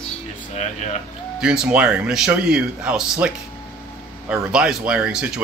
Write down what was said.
If that, yeah. Doing some wiring. I'm going to show you how slick our revised wiring situation.